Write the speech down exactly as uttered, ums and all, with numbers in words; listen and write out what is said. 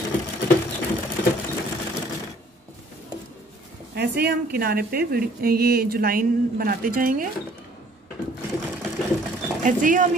ऐसे ही हम किनारे पे ये जो लाइन बनाते जाएंगे, ऐसे ही हम।